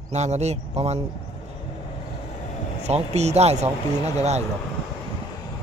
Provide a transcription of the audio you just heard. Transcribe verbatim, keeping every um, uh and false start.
นานแล้วดิประมาณ สองปีได้สองปีน่าจะได้อยู่